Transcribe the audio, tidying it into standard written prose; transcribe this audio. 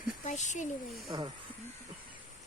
പശുവിന്. ആ.